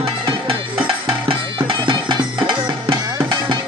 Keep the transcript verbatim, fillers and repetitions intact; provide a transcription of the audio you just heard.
(no speech)